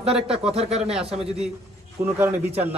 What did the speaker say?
আপনার একটা কথার কারণে আসামে যদি কোনো কারণে বিচার না।